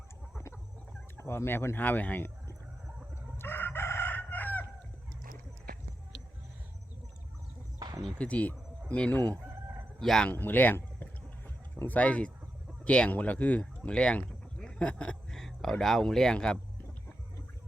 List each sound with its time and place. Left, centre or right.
1.1 s speech: left
3.3 s chicken: left
8.2 s chicken: centre
10.0 s speech: centre
10.2 s a sound: left
12.8 s speech: centre